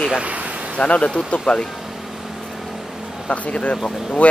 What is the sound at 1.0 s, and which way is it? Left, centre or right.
Speech, left.